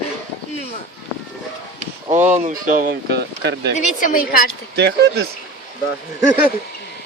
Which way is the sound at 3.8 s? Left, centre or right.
Left.